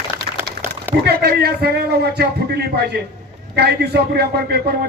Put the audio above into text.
कुठेतरी या सगळ्याला वाचा फुटली पाहिजे. काही दिवसापूर्वी आपण पेपरमध्ये.